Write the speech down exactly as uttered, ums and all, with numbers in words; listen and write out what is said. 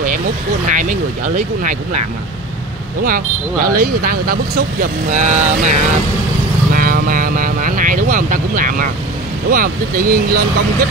Em út của anh hai, mấy người trợ lý của anh hai cũng làm mà, đúng không? Đúng rồi. Trợ lý người ta người ta bức xúc giùm mà mà mà mà mà, mà anh hai, đúng không? Người ta cũng làm mà, đúng không? Tự nhiên lên công kích.